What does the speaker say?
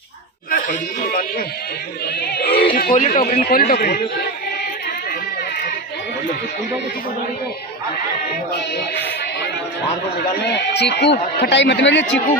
खोलो टोकरी, खोलो टोकरी। चीकू खटाई मत मिले चीकू।